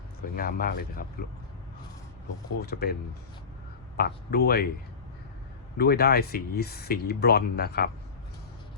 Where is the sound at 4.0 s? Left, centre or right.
Left.